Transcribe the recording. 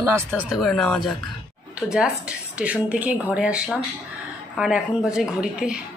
আস্তে আস্তে করে নেওয়া যাক। তো জাস্ট স্টেশন থেকে ঘরে আসলাম, আর এখন বাজে ঘড়িতে।